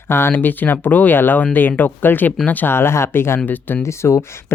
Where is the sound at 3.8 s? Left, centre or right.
Left.